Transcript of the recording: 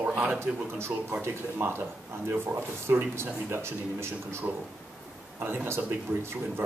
Our additive will control particulate matter and therefore up to 30% reduction in emission control. And I think that's a big breakthrough.